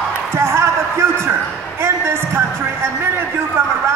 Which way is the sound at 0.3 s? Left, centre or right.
Right.